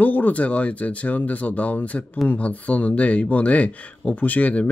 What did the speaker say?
부록으로 제가 이제 재현돼서 나온 제품 봤었는데 이번에 보시게 되면.